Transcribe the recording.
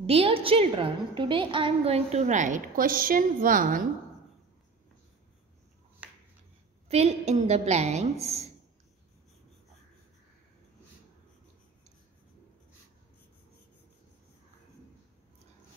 Dear children, today I am going to write question 1. Fill in the blanks.